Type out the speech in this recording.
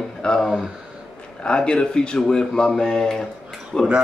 I get a feature with my man.